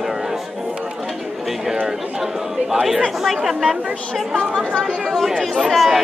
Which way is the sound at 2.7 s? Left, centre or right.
Centre.